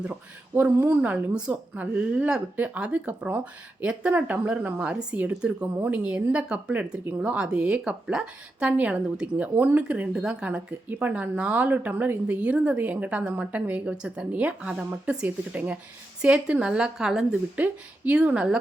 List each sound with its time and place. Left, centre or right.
0.0 s a woman's voice: centre